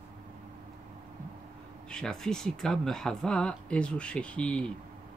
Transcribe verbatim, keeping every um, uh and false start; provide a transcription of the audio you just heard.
שהפיזיקה מהווה איזושהי.